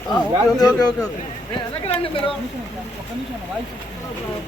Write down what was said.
Okay.